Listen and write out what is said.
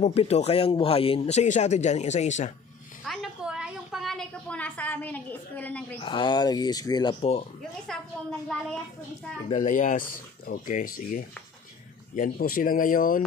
Mong pito, kayang buhayin. Nasa yung isa ate dyan, isa isa. Ano po, yung panganay ko po nasa amin, nag-i-eskwela ng grade 6. Ah, nag-ieskwela po. Yung isa po, naglalayas po isa. Naglalayas. Okay, sige. Yan po sila ngayon.